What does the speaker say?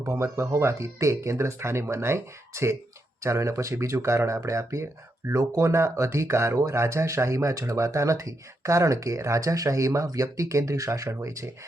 સાર્વભૌમત્વ હોવાથી તે કેન્દ્ર સ્થાને મનાય છે. ચાલો, એના પછી બીજું કારણ આપણે આપીએ. લોકોના અધિકારો રાજાશાહીમાં જળવાતા નથી, કારણ કે રાજાશાહીમાં વ્યક્તિ કેન્દ્રિત શાસન હોય છે.